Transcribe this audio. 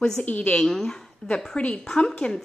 Was eating the pretty pumpkin.